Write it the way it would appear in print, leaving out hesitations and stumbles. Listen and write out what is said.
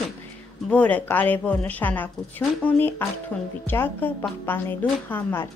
Որը կարևոր նշանակություն ունի արթուն վիճակը պահպանելու համար։